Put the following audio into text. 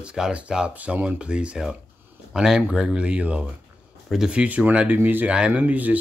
It's gotta stop. Someone please help. My name, Gregory Lee Ulloa. For the future, when I do music, I am a musician.